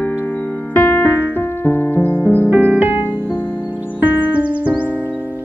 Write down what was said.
(no speech)